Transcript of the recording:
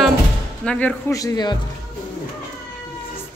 Там наверху живет.